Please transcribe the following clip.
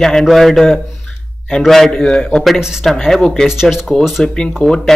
या Android operating system है वो गेस्चर्स को, स्वीपिंग को,